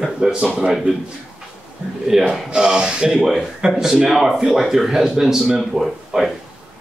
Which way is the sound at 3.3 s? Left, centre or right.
Centre.